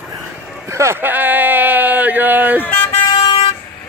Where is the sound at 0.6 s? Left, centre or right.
Right.